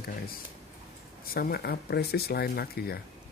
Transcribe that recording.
Guys, sama apresis lain lagi ya.